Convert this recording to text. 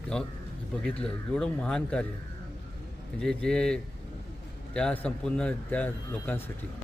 तेव्हा बघितलं, एवढं महान कार्य म्हणजे जे त्या संपूर्ण त्या लोकांसाठी.